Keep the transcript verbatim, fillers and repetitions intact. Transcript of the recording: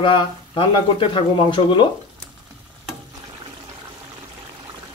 আমরা রান্না করতে থাকবো মাংসগুলো।